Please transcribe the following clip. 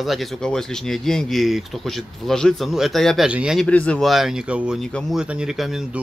Если у кого есть лишние деньги, кто хочет вложиться, ну это я опять же, я не призываю никого, никому это не рекомендую.